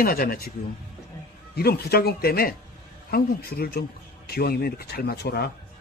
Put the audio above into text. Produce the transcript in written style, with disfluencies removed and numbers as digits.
나잖아 지금. 이런 부작용 때문에 항상 줄을 좀 기왕이면 이렇게 잘 맞춰라.